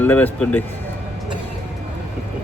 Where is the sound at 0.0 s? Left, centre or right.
Centre.